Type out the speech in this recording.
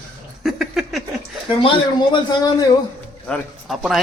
तर माझ्याकडे मोबाईल चांगला नाही हो. अरे, आपण आहे.